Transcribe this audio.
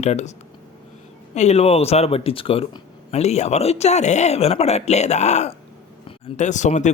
అంటాడు. వీళ్ళు ఒకసారి పట్టించుకోరు. మళ్ళీ ఎవరు వచ్చారే వినపడట్లేదా అంటే సుమతి.